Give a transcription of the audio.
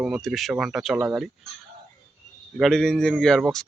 2900 ঘন্টা চলা গাড়ি। গাড়ির ইঞ্জিন গিয়ারবক্স।